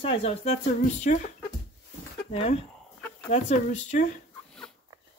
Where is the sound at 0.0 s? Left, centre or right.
Left.